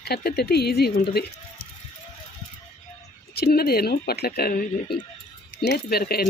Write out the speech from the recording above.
కత్తి అయితే ఈజీగా ఉంటుంది. చిన్నదేను పొట్లకాయ, నేతి బీరకాయ.